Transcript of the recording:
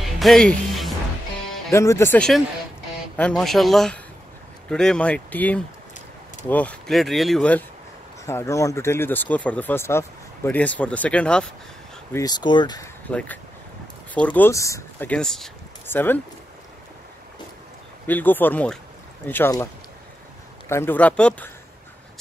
Hey, done with the session, and mashallah, today my team played really well. I don't want to tell you the score for the first half, but yes, for the second half, we scored like 4 goals against 7. We'll go for more, inshallah. Time to wrap up.